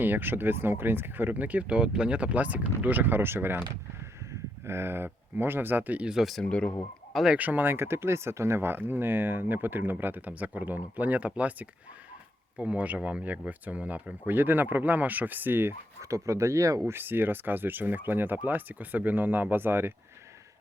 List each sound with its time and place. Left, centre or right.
0.0 s speech: right
4.6 s speech: right
6.1 s speech: centre
6.4 s speech: centre
7.3 s speech: right
16.0 s speech: right
16.8 s speech: right